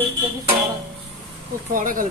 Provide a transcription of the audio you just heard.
थुआढ़ा गल्ल।